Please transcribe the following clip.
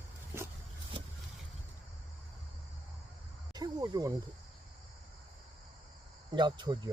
최고 좋은 약초죠.